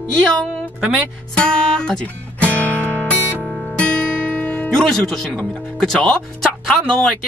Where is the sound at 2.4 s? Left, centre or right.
Left.